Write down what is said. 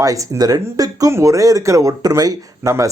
Voice, இந்த ரெண்டுக்கும் ஒரே இருக்கிற ஒற்றுமை நம்ம.